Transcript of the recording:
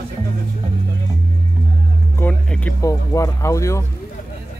Con equipo War Audio.